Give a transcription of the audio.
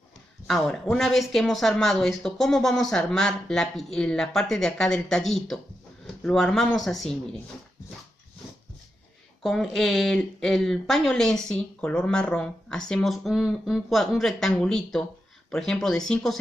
Ahora, una vez que hemos armado esto, ¿cómo vamos a armar la parte de acá del tallito? Lo armamos así, miren. Con el paño Lency color marrón hacemos un rectangulito, por ejemplo, de 5